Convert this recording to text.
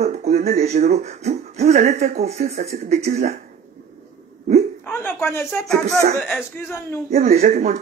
Colonels, les généraux. Vous allez faire confiance à cette bêtise-là. Oui. On ne connaissait pas que, excusez-nous. Il y a des gens qui m'ont dit.